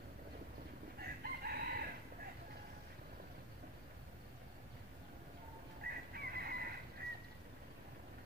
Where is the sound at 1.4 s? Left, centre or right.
Right.